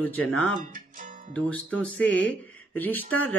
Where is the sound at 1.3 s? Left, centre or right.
Centre.